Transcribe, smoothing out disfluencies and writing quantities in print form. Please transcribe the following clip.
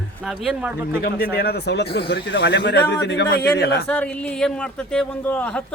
ನಾವೇನು ಮಾಡ್ಬೇಕು? ನಿಗಮದಿಂದ ಏನಾದ್ರು ಸವಲತ್ತುಗಳು ದೊರೀತಿದಾವ? ಅಲೆಮಾರಿ ಅಭಿವೃದ್ಧಿ ನಿಗಮ ಅಂತ ಇದೆಯಲ್ಲ? ಏನಿಲ್ಲ ಸರ್. ಇಲ್ಲಿ ಏನು ಮಾಡ್ತತೆ, ಒಂದು 10.